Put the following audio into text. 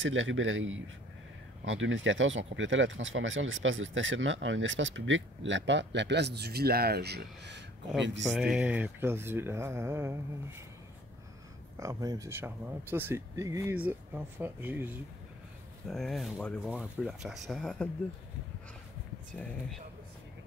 De la rue Bellerive. En 2014, on compléta la transformation de l'espace de stationnement en un espace public, la place du village, qu'on vient de visiter. Place du village. Quand même, c'est charmant. Puis ça, c'est l'église Enfant Jésus. On va aller voir un peu la façade. Tiens.